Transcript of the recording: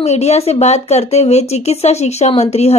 Media से बात करते हुए चिकित्सा शिक्षा मंत्री।